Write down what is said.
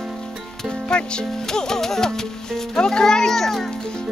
Punch. Oh, oh, oh. How about karate chop?